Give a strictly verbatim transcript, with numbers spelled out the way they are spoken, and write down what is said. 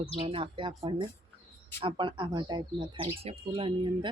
ભગવાન આપે આપણને. આ પણ આવા ટાઈપના થાય છે ફૂલ આની અંદર.